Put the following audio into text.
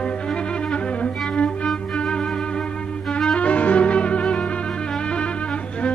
(no speech)